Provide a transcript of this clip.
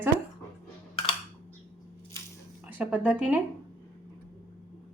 अशा पद्धतीने.